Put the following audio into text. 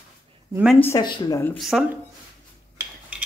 ما ننساش البصل.